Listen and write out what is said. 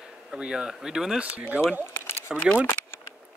Are we doing this? Are you going? Are we going?